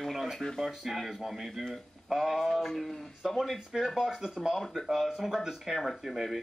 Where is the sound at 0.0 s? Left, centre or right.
Centre.